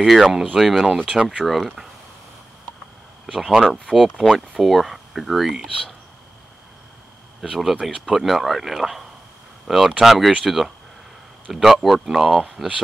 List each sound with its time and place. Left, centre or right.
0.0 s speech: centre
0.9 s speech: centre
1.4 s speech: centre
3.3 s speech: centre
7.4 s speech: centre